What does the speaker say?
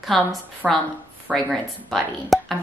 comes from Fragrance Buddy. I'm